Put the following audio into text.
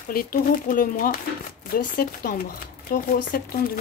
Pour les taureaux pour le mois de septembre. Taureau, septembre.